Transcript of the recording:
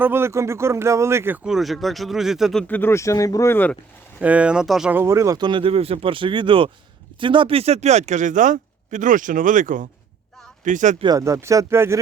Робили комбікорм для великих курочок. Так що, друзі, це тут підрощений бройлер. Наташа говорила, хто не дивився перше відео. Ціна 55, каже, да? Підрощено, великого. 55, да. 55 гривень.